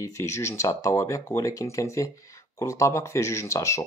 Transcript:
فيه جوج نتاع الطوابق، ولكن كان فيه كل طابق فيه جوج نتاع الشقق.